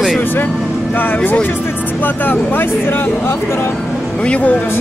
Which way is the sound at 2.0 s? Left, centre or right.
Left.